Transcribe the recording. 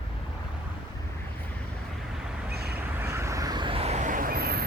(no speech)